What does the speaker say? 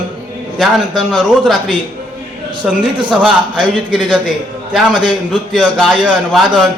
त्यानंतर रोज रात्री संगीत सभा आयोजित केली जाते. त्यामध्ये नृत्य, गायन, वादन.